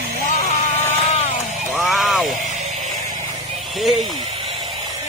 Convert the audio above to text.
Wow! Wow! Hey!